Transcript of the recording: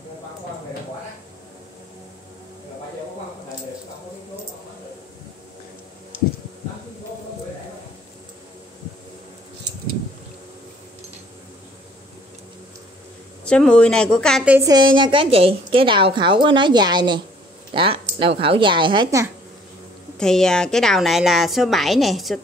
Số 10 này của KTC nha các anh chị. Cái đầu khẩu của nó dài nè. Đó, đầu khẩu dài hết nha. Thì cái đầu này là số 7 nè, số